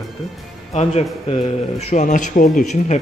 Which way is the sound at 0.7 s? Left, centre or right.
Left.